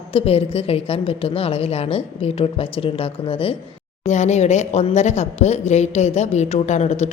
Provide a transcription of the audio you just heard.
10 പേർക്ക് കഴിക്കാൻ പറ്റുന്ന അളവിലാണ് ബീട്രൂട്ട് പച്ചടി ഉണ്ടാക്കുന്നത്. ഞാനിവിടെ 1.5 കപ്പ് ഗ്രേറ്റ് ചെയ്ത ബീട്രൂട്ടാണ് എടുത്തിട്ടുള്ളത്.